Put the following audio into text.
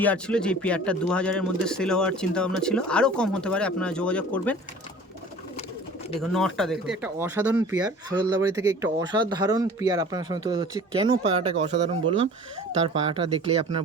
Pair ছিল, যেই পেয়ারটা 2000-এর মধ্যে সেল হওয়ার চিন্তা ভাবনা ছিল, আরও কম হতে পারে, আপনারা যোগাযোগ করবেন। দেখুন নটটা দেখুন, একটা অসাধারণ পেয়ার, সজলদাবাড়ি থেকে একটা অসাধারণ পেয়ার আপনার সামনে তুলে ধরছি। কেন পায়রাটাকে অসাধারণ বললাম, তার পায়রাটা দেখলেই আপনার।